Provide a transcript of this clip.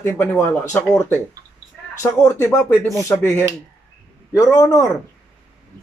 Ating paniwala sa korte. Sa korte ba pwede mong sabihin, "Your Honor,